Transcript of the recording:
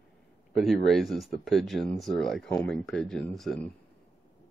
But he raises the pigeons, or like homing pigeons, and.